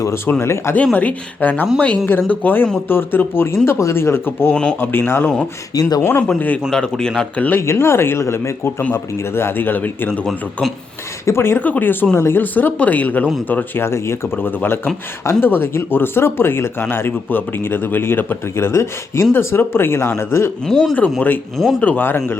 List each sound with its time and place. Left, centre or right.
0.3 s speech: left
0.9 s speech: centre
4.5 s speech: centre
4.9 s speech: left
5.7 s speech: left
6.0 s speech: left
6.7 s speech: centre
7.2 s speech: centre
7.6 s speech: left
11.3 s speech: left
20.7 s speech: centre
21.2 s speech: left